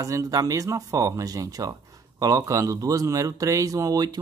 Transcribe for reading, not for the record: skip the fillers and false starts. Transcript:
Fazendo da mesma forma, gente, ó. Colocando duas número 3, uma 8 e